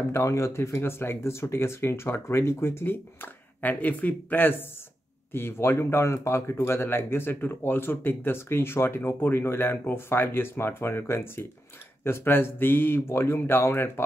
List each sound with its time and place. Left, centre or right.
0.1 s speech: left